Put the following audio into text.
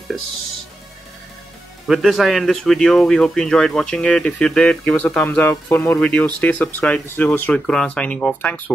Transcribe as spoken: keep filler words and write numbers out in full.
This. With this, I end this video. We hope you enjoyed watching it. If you did, give us a thumbs up. For more videos, stay subscribed. This is your host Rohit Khurana signing off. Thanks for